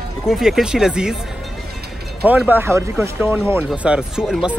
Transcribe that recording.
يكون فيها كل شيء لذيذ. هون بقى حورجيكم شلون هون صار السوق المصري.